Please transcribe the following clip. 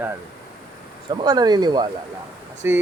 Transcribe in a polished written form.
Yan. Sa mga naniniwala lang. Kasi